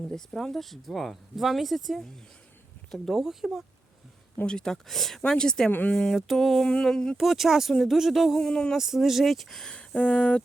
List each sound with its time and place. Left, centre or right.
0.3 s speech: centre
4.4 s speech: centre
5.9 s a sound: centre
6.1 s speech: centre
7.2 s speech: centre
8.4 s speech: centre
8.7 s speech: centre
9.7 s speech: left